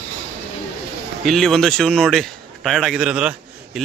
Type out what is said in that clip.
ಇಲ್ಲಿ ಒಂದು ಶಿವನ್ ನೋಡಿ ಟಯರ್ಡ್ ಆಗಿದ್ರೆ ಅಂದ್ರೆ.